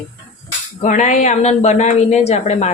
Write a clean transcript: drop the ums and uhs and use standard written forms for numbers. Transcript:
ઘણાએ આમને બનાવીને જ આપણે.